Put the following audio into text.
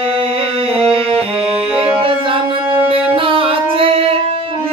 गजानंद नाचे।